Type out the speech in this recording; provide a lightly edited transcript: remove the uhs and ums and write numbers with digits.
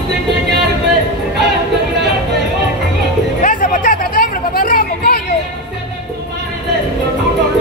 ¡Esa bachata de hombre, paparroco, coño!